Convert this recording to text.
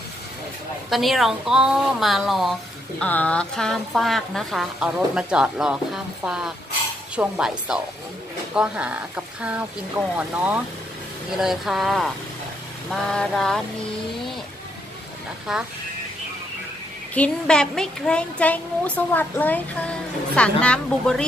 ตอนนี้เราก็มารอ ข้ามฟากนะคะ เอารถมาจอดรอข้ามฟาก ช่วงบ่าย 2ก็หากับข้าวกินก่อนเนาะ นี่เลยค่ะ มาร้านนี้ นะคะ กินแบบไม่เกรงใจงูสวัสด์เลยค่ะ สั่งน้ำบลูเบอรี่